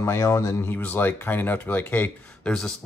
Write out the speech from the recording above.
My own, and he was like kind enough to be like, hey, there's this